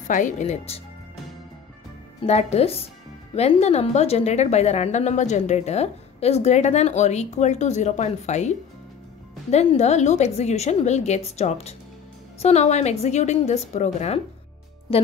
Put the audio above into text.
5 in it. That is, when the number generated by the random number generator is greater than or equal to 0.5, then the loop execution will get stopped. So now I am executing this program. The